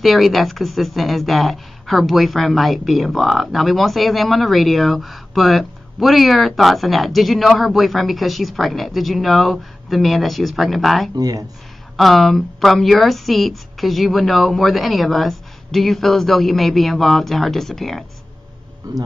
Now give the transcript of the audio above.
Theory that's consistent is that her boyfriend might be involved. Now, we won't say his name on the radio, but what are your thoughts on that? Did you know her boyfriend because she's pregnant? Did you know the man that she was pregnant by? Yes. From your seat, because you would know more than any of us, do you feel as though he may be involved in her disappearance? No.